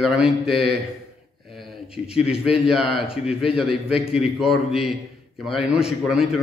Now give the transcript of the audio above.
Veramente ci risveglia dei vecchi ricordi che magari noi sicuramente